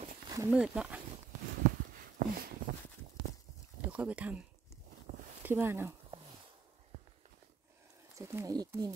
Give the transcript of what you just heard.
มันมืดเนาะ เดี๋ยวค่อยไปทำที่บ้านเอา ใส่ตรงไหนอีกนี่